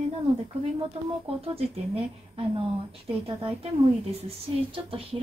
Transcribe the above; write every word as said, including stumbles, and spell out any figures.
なので首元もこう閉じてね、あの着ていただいてもいいですし、ちょっと開